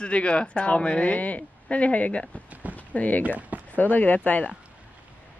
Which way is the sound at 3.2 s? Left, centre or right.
Right.